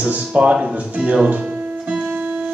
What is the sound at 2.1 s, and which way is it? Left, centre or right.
Music, right.